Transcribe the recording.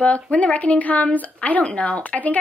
Book. When the Reckoning Comes, I don't know. I think